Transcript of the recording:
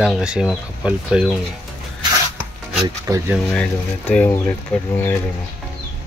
Lang kasi makapal pa yung brake pad niya mga idol. Ito yung brake pad mga idol.